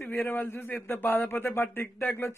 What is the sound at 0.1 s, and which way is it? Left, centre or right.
A man's voice, left.